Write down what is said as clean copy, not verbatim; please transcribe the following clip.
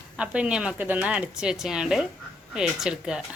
അപ്പോൾ ഇനി നമുക്കിതൊന്ന് അടച്ച് വെച്ചങ്ങാണ്ട് വേവിച്ചെടുക്കുക.